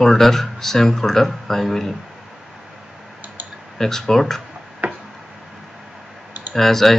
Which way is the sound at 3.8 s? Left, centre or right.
Centre.